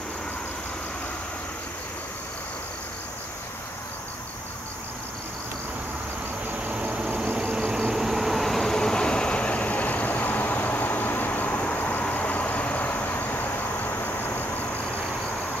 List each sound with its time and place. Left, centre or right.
6.5 s vehicle: right
7.9 s train: centre; by 12.0 s left
12.1 s vehicle: left